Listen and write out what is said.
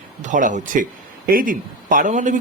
ধরা হচ্ছে। এই দিন পারমাণবিক।